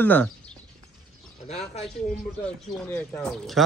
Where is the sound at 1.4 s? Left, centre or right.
Left.